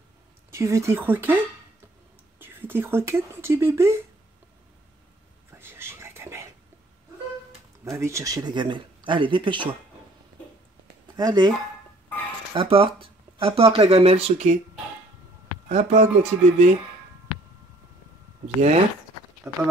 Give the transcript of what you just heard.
Tu veux tes croquettes? Tu veux tes croquettes, mon petit bébé? Va chercher la gamelle. Va vite chercher la gamelle. Allez, dépêche-toi. Allez. Apporte. Apporte la gamelle, Souki. Apporte, mon petit bébé. Viens. Papa.